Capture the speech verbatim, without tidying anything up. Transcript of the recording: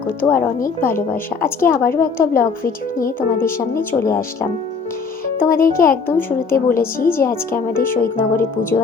আর অনেক ভালোবাসা। আজকে আবারও একটা ব্লগ ভিডিও নিয়ে তোমাদের সামনে চলে আসলাম। তোমাদেরকে একদম শুরুতে বলেছি যে আজকে আমাদের শহীদনগরে পুজো।